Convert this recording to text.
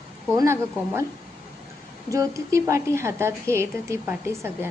हो ना गं कोमल? ज्योती ती पाटी हातात घेत ती पाटी सगळ्यांना.